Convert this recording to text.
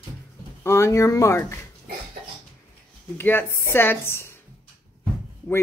On your mark. Get set. Wait.